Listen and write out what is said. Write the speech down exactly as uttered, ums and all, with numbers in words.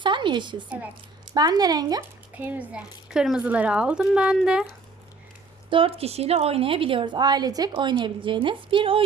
Sen mi yeşilsin? Evet. Ben ne rengim? Kırmızı. Kırmızıları aldım ben de. Dört kişiyle oynayabiliyoruz. Ailecek oynayabileceğiniz bir oyun.